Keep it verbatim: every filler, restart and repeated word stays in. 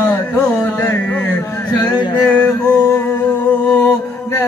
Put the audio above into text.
तो दर्शन हो।